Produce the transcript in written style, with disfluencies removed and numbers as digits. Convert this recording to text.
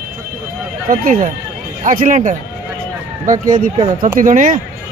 36 है, एक्सीलेंट है भाई, क्या दिक्कत है? 36 दोने।